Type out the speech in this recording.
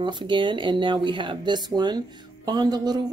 Off again, and now we have this one on the little